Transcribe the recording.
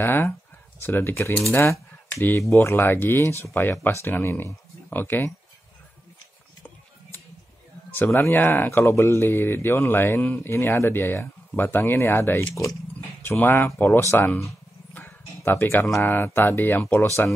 Sudah digerinda, dibor lagi supaya pas dengan ini. Oke. Sebenarnya kalau beli di online ini ada dia ya, batang ini ada ikut, cuma polosan. Tapi karena tadi yang polosan.